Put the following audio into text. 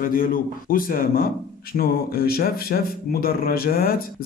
ديالو أسامة شنو شاف؟ شاف مدرجات.